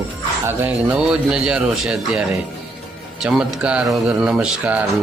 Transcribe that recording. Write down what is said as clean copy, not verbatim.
આ કંઈક નવો જ નજારો છે અત્યારે. ચમત્કાર વગર નમસ્કાર.